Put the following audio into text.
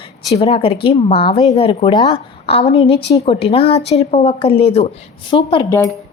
చివరాఖరికి మావయ్య గారు కూడా అవనిని చీకొట్టినా ఆశ్చర్యపోవక్కర్లేదు. Super dad.